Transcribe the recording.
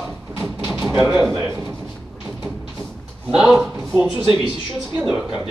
Rn на функцию, зависящую от спиновых координат.